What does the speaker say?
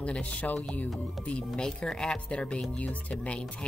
I'm going to show you the maker apps that are being used to maintain.